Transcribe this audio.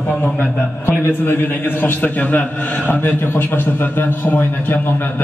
Nomlaridan, qolaversa nabirangiz Xurshid akamlar Amerika Qo'shma Shtatlaridan Humoyun akam nomlaridan.